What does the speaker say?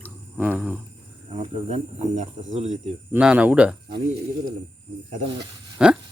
হ্যাঁ হ্যাঁ। আমার কাছে দেন, আপনি আস্তে আস্তে চলে যেতে হবে। না না, উড়া। আমি ইয়ে করে দিলাম, খাতাম। হ্যাঁ।